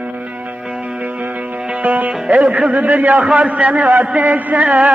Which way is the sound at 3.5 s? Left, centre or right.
Right.